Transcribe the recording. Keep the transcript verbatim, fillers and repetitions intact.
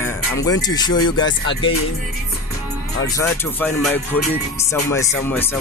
I'm going to show you guys again. I'll try to find my colleague somewhere, somewhere, somewhere.